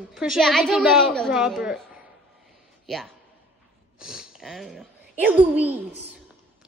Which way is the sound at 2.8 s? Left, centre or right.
Centre.